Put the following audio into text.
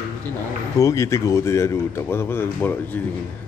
Oh, kita tegur tadi, aduh, tak pasal-pasal borak macam ni.